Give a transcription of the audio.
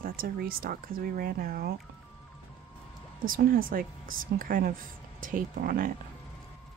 That's a restock because we ran out. This one has like some kind of tape on it.